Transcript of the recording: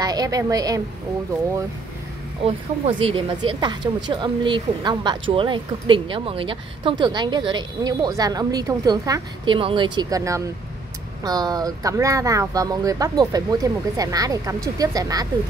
Đài FMAM. Ôi dồi ôi. Ôi, không có gì để mà diễn tả cho một chiếc âm ly khủng long bạo chúa này, cực đỉnh nhá mọi người nhá. Thông thường anh biết rồi đấy, những bộ dàn âm ly thông thường khác thì mọi người chỉ cần cắm loa vào và mọi người bắt buộc phải mua thêm một cái giải mã để cắm trực tiếp giải mã từ.